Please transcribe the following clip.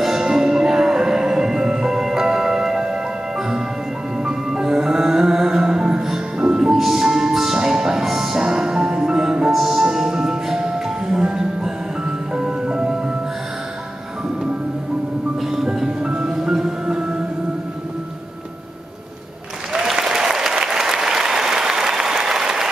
You and I. Would we sleep side by side, never say goodbye?